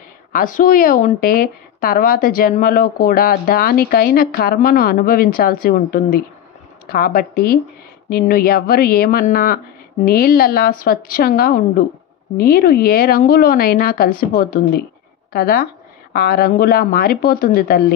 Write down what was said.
అసూయ ఉంటే తర్వాత జన్మలో కూడా దానికైన కర్మను అనుభవించాల్సి ఉంటుంది. కాబట్టి నిన్ను ఎవ్వరు ఏమన్నా నీళ్ళలా స్వచ్ఛంగా ఉండు. నీరు ఏ రంగులోనైనా కలిసిపోతుంది కదా, ఆ రంగులా మారిపోతుంది తల్లి.